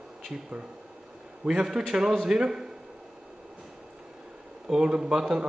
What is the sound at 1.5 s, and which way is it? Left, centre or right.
A man's voice, centre.